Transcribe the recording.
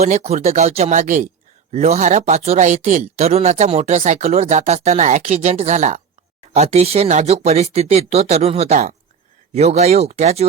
खुर्द गावच्या मागे लोहारा पाचोरा येथील तरुणाचा मोटरसायकलवर जात असताना ॲक्सिडेंट झाला. अतिशय नाजूक परिस्थितीत तो तरुण होता. योगायोग त्याच.